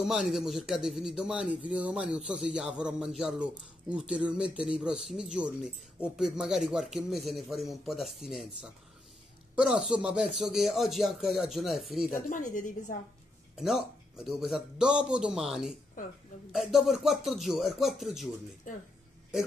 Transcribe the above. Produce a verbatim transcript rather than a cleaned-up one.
Domani devo cercare di finire domani, finire domani, non so se gliela farò mangiarlo ulteriormente nei prossimi giorni o per magari qualche mese ne faremo un po' d'astinenza. Però insomma penso che oggi anche la giornata è finita. Da domani te devi pesare. No, ma devo pesare dopo domani. Ah, eh, dopo il quattro giorni, quattro giorni. Ah. E